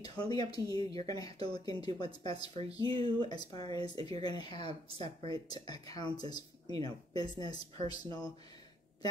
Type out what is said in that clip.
Totally up to you. You're going to have to look into what's best for you as far as if you're going to have separate accounts as, you know, business, personal.